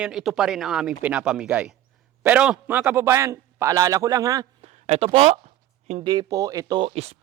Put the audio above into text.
Ito pa rin ang aming pinapamigay. Pero mga kababayan, paalala ko lang ha, ito po, hindi po ito.